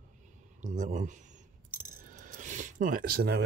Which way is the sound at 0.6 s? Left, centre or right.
Right.